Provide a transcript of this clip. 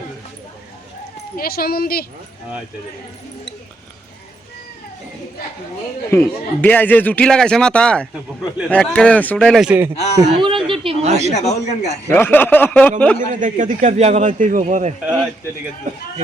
এ সম্বন্ধে। বিয়াই যে জুটি লাগাইছে মাথায়, একেবারে ছুটাই লাইছে। মুরগ জুটি, মুরগ। দেখা দেখা বিয়া করাইতে হইব পরে। আচ্ছা, ঠিক আছে।